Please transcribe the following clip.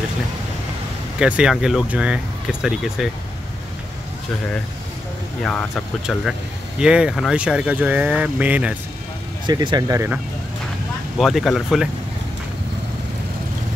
देख लें कैसे यहाँ के लोग जो हैं किस तरीके से जो है यहाँ सब कुछ चल रहा है। ये हनोई शहर का जो है मेन है, सिटी सेंटर है ना, बहुत ही कलरफुल है।